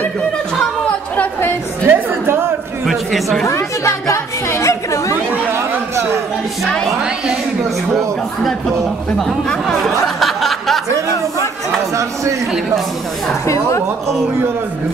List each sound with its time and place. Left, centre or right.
1.9 s chatter: right
2.9 s speech: centre
3.4 s chatter: left
5.5 s chatter: right
9.5 s a sound: centre
13.5 s a woman's voice: left